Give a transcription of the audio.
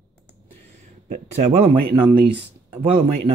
But while I'm waiting on these, while I'm waiting